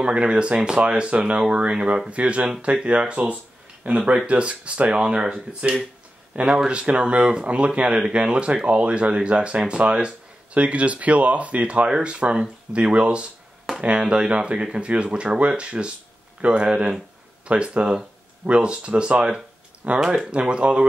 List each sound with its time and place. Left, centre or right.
0.0 s speech: right